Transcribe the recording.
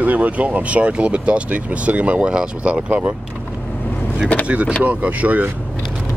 The original. I'm sorry it's a little bit dusty. It's been sitting in my warehouse without a cover. As you can see the trunk, I'll show you.